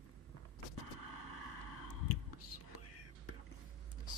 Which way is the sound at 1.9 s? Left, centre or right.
Left.